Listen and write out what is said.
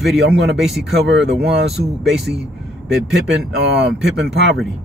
Video, I'm going to basically cover the ones who basically been pimping poverty.